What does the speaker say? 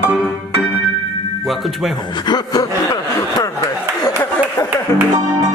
Welcome to my home. Perfect.